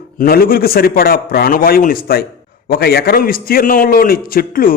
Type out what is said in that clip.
నలుగురికి సరిపడా ప్రాణవాయువునిస్తాయి. ఒక ఎకరం విస్తీర్ణంలోని చెట్లు.